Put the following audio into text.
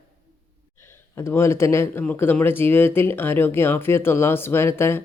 അതുപോലെ തന്നെ നമുക്ക് നമ്മുടെ ജീവിതത്തിൽ ആരോഗ്യം, ആഫിയത്ത് അല്ലാഹു സുബ്ഹാനഹു വ തആല.